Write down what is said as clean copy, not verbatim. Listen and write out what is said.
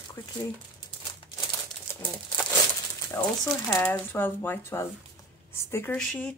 Quickly. It also has 12 by 12 sticker sheet.